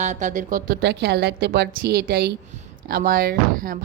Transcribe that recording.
তাদের কতটা খেয়াল রাখতে পারছি, এটাই আমার।